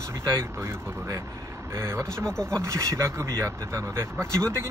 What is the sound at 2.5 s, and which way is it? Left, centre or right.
Speech, right.